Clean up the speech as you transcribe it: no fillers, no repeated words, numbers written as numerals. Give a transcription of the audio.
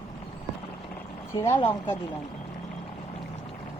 ছেঁড়া লঙ্কা দিলাম।